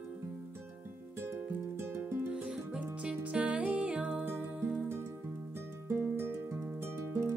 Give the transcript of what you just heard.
Wichita.